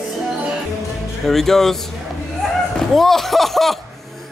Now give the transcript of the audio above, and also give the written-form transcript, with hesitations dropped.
Here he goes. Whoa!